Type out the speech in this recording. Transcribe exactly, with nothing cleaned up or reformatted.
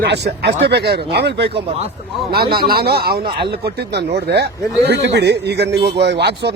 ಅಷ್ಟೇ ಅಷ್ಟೇ ಬೇಕಾಗಿರೋದು. ಆಮೇಲೆ ಬೈಕೊಂಬಾರ್ದು. ನಾನು ನಾನು ಅವನು ಅಲ್ಲಿ ಕೊಟ್ಟಿದ್ದು ನಾನು ನೋಡಿದೆ, ಬಿಟ್ಟು ಬಿಡಿ. ಈಗ ನೀವು ವಾದಿಸೋದು.